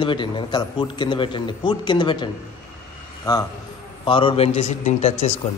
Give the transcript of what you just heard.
పెట్టండి, వెనకాల పూట్ కింద పెట్టండి, పూట్ కింద పెట్టండి. ఫార్వర్డ్ బెండ్ చేసి దీన్ని టచ్ చేసుకోండి.